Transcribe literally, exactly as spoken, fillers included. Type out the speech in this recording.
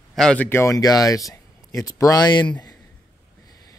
How's it going, guys? It's Brian.